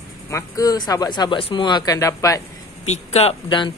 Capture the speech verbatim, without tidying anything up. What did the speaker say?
Maka sahabat-sahabat semua akan dapat pick up dan